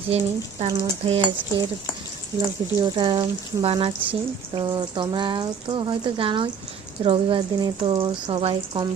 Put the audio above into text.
ভিজেনি, তার মধ্যেই আজকের ব্লগ ভিডিওটা বানাচ্ছি। তো তোমরা তো হয়তো জানোই, রবিবার দিনে তো সবাই কম।